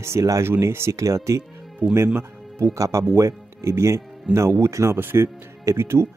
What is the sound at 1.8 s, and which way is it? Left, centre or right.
Speech, right.